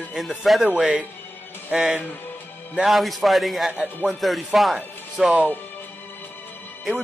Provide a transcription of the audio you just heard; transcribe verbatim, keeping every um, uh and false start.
In the featherweight, and now he's fighting at, at one thirty-five. So it would